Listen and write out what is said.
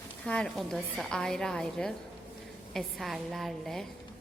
Her odası ayrı ayrı eserlerle.